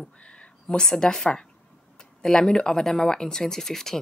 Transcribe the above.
Mustafa, the Lamido of Adamawa in 2015.